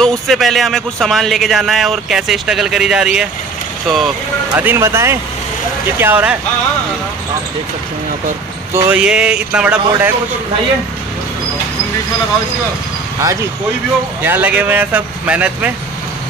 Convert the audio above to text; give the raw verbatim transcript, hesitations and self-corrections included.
तो उससे पहले हमें कुछ सामान लेके जाना है और कैसे स्ट्रगल करी जा रही है। तो अदीन बताएं कि क्या हो रहा है। आप देख सकते हैं यहाँ पर। तो ये इतना बड़ा बोर्ड है कुछ। हाँ जी, कोई भी हो यहाँ लगे हुए हैं सब मेहनत में।